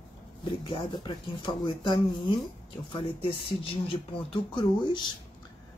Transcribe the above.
Obrigada para quem falou etamine, que eu falei tecidinho de ponto cruz.